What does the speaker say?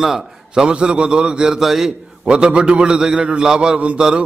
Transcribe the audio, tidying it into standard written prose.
సమస్యలు కొంతవరకు తీరుతాయి. కొత్త పెట్టుబడులకు తగినటువంటి లాభాలు పొందుతారు.